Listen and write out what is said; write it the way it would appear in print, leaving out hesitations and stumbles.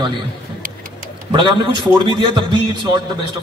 वाली है। बट अगर आपने कुछ फोड़ भी दिया तब भी it's not the best.